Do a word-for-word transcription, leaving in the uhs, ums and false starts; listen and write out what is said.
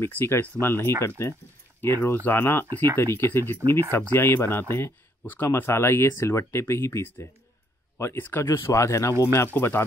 Mixie का इस्तेमाल नहीं करते हैं। ये रोज़ाना इसी तरीके से जितनी भी सब्जियां ये बनाते हैं उसका मसाला ये सिलवट्टे पे ही पीसते हैं और इसका जो स्वाद है ना वो मैं आपको बता।